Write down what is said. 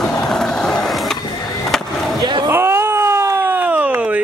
Oh!